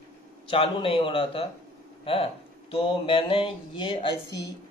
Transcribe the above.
चालू नहीं हो रहा था, है तो मैंने ये आईसी।